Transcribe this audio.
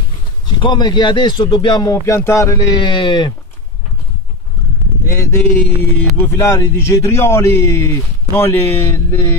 Siccome che adesso dobbiamo piantare dei due filari di cetrioli, noi le